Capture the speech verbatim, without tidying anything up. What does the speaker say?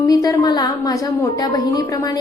तुम्ही तर मला माझ्या मोठ्या बहिणीप्रमाणे.